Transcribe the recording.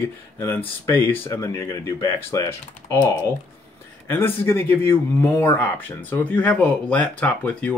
and then space, and then you're going to do backslash all. And this is going to give you more options. So if you have a laptop with you